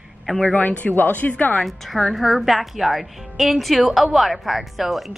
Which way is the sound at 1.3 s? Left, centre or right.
Left.